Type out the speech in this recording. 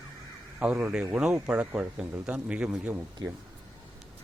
அவர்களுடைய உணவு பழக்க வழக்கங்கள் தான் மிக மிக முக்கியம்.